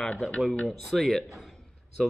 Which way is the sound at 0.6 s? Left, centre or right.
Centre.